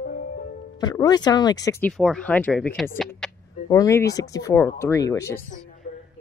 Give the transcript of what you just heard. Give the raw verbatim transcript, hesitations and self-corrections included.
But it really sounded like sixty-four hundred because, or maybe sixty-four oh three, which is.